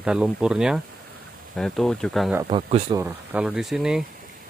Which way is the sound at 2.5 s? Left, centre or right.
Right.